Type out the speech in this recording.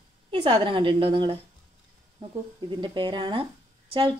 ഈ സാധനം കണ്ടിട്ടുണ്ടോ നിങ്ങൾ? നോക്കൂ, ഇതിന്റെ പേരാണ് ചൗ.